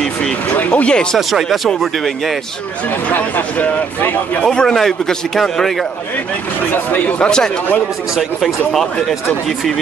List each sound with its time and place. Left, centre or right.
0.5 s speech: left
1.1 s speech: centre
3.1 s speech: left
4.5 s a man's voice: centre
6.7 s speech: left
7.2 s a man's voice: centre